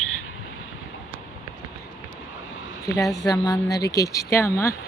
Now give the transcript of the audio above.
Biraz zamanları geçti ama.